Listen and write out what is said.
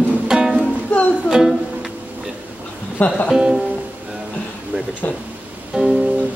Yeah. Megatron.